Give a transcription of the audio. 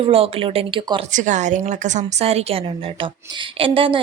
വ്ളോഗിലൂടെ എനിക്ക് കുറച്ച് കാര്യങ്ങളൊക്കെ സംസാരിക്കാനുണ്ട് കേട്ടോ. എന്താണെന്ന്